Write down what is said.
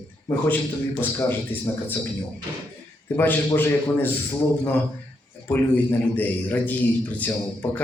Ми хочемо тобі поскаржитись на кацапню. Ти бачиш, Боже, як вони злобно полюють на людей, радіють при цьому.